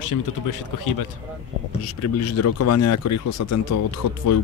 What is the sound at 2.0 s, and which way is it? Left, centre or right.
Speech, left.